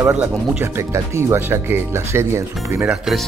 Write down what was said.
Verla con mucha expectativa, ya que la serie en sus primeras tres